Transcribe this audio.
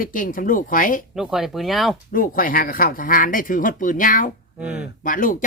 เก่งสำลูกข่อย ลูกข่อยนี่ปืนยาว ลูกข่อยหากบเข้าทหารได้ถือฮอดปืนยาว บาดลูก